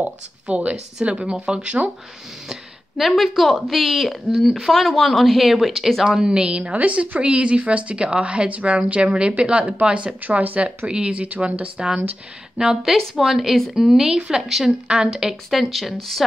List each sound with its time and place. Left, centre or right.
0.6 s speech: centre
2.4 s speech: centre
6.0 s speech: centre; by 10.7 s right
10.9 s speech: centre
11.4 s speech: right
12.5 s speech: centre